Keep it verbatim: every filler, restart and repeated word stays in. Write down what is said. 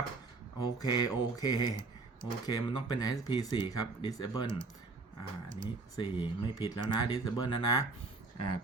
โอเค โอเค โอเค มันต้องเป็น ISP สี่ ครับ disable อ่าอันนี้ สี่ ไม่ผิดแล้วนะ disable นะนะ อ่า